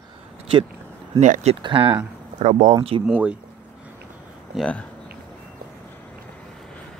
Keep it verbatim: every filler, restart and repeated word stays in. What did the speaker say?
ចិត្តអ្នកចិត្តខាងរបងជាមួយយ៉ា។